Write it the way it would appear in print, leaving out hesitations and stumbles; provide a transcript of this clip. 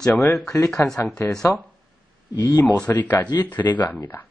점을 클릭한 상태에서 이 모서리까지 드래그합니다.